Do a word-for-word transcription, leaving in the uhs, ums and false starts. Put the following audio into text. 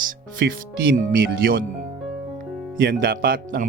fifteen million. Yan dapat ang